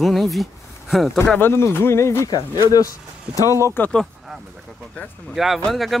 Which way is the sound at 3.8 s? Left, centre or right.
Left.